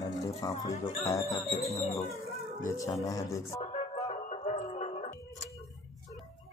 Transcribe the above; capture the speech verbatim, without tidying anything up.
अंडे पापड़ी जो खाया करते थे हम लोग, ये चना है देख।